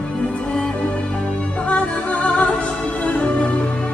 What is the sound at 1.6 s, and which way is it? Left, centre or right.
Music, left.